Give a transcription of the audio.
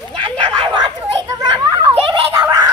Nom nom, I want to eat the rock. Give me the rock.